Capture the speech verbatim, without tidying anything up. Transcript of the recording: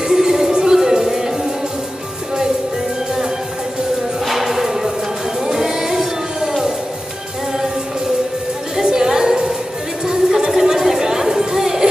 そうだよね。すごい大事な大切な存在だよね。ね、そう。恥ずかしいわ。めっちゃ恥ずかしかった。話せましたか？はい。